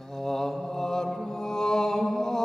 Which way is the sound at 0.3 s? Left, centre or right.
Centre.